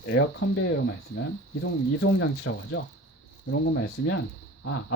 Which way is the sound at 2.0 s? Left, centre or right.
Left.